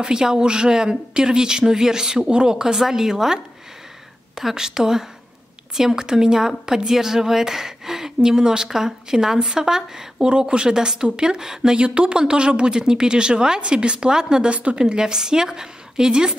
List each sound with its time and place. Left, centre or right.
0.0 s speech: right
4.4 s speech: centre
11.7 s speech: right
14.5 s speech: right